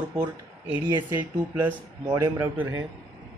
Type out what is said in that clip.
Port ADSL 2+ modem router है।